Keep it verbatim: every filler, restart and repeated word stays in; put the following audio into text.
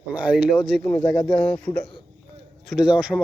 মানে আইলেও যে কোনো জায়গা দিয়ে ফুটা ছুটে যাওয়া সম্ভব।